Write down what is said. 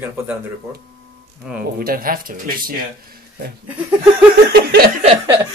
Gonna put that in the report. Oh, Well, we don't have to. Click here.